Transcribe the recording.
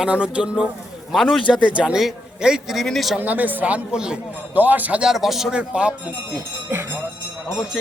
জানানোর জন্য, মানুষ যাতে জানে এই ত্রিবেণী সঙ্গমে স্নান করলে 10,000 বৎসরের পাপ মুক্তি। অবশ্যই।